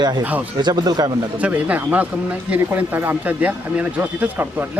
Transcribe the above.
आहे. हो. याच्याबद्दल काय म्हणणार तुम्ही? साहेब, हे नाही, आम्हाला कम नाही, हे रेकॉर्डिंग आमच्या द्या, आम्ही यांना झेरॉक्स तिथंच काढतो वाटलं.